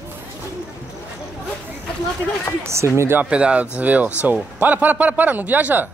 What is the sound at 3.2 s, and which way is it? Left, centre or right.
A man's voice, centre.